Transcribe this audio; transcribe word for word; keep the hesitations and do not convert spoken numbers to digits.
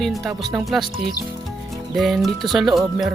Tapos ng plastic. Then dito sa loob meron.